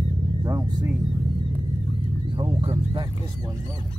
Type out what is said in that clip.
I don't see. The hole comes back this way, look.